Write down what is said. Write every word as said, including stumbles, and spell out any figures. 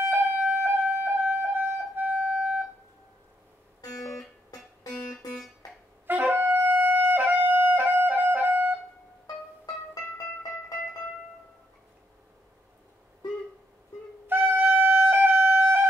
(no speech)